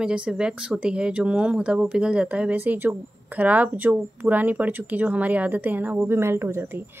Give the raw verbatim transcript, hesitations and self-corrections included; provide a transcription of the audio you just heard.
में जैसे वैक्स होती है, जो मोम होता है वो पिघल जाता है, वैसे ही जो ख़राब जो पुरानी पड़ चुकी जो हमारी आदतें हैं ना, वो भी मेल्ट हो जाती है।